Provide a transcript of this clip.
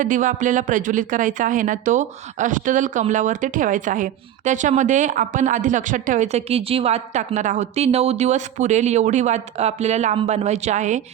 दिवा आपल्याला प्रज्वलित करायचा आहे ना, तो अष्टदल कमलावरती ठेवायचा आहे. त्याच्यामध्ये आपण आधी लक्षात ठेवायचं की जी वात टाकणार आहोत ती 9 दिवस पुरेल एवढी वात आपल्याला लांब बनवायची आहे.